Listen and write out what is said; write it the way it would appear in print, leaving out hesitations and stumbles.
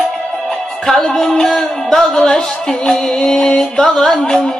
Qalbimni dog'lashdi, dog'landim.